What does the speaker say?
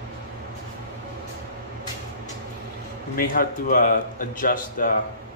You may have to adjust the